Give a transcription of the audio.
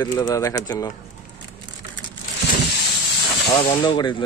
দিল দাদা দেখার জন্য, আবার বন্ধ করে দিল।